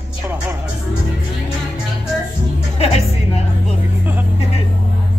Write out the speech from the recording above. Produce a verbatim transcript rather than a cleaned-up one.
Hold on, hold on. I seen that. Look.